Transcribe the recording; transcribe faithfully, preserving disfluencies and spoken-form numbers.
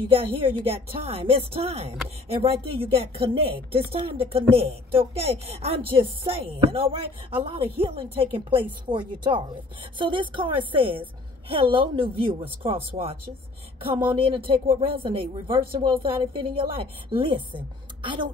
You got here, you got time. It's time. And right there, you got connect. It's time to connect, okay? I'm just saying, all right? A lot of healing taking place for you, Taurus. So this card says, hello, new viewers, cross watchers. Come on in and take what resonates. Reverse the roles how they fit in your life. Listen, I don't